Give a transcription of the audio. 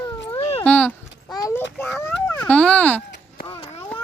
ಹಾಂ.